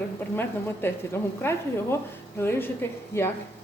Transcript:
предметному тесті, тому краще його залишити як.